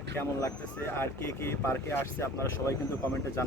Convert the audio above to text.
কেমন লাগতেছে আর কে কে পার্কে আসছে আপনারা সবাই কিন্তু কমেন্টে জানাবেন।